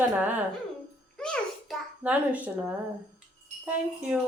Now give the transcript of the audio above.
ನಾನು ಇಷ್ಟನಾ? Thank you.